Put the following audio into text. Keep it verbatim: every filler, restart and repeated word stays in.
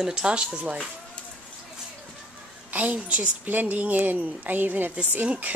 Natasha's like, I'm just blending in. I even have the same